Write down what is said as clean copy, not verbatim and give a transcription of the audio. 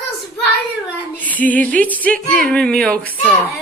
Spiderman. Sihirli içecekler mi yoksa?